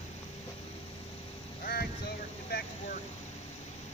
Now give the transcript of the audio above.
All right, it's over. Get back to work.